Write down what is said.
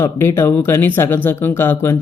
Update అవ్వు కానీ సగం సగం కాకు అని.